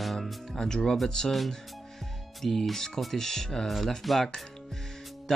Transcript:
Andrew Robertson, the Scottish left back.